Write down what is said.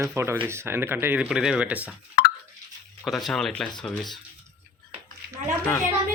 Photo తీస్తా, ఎందుకంటే ఇది ఇప్పుడు ఇదే పెట్టేస్తా. కొత్త ఛానల్ ఎట్లా ఇస్తా వ్యూస్. 48.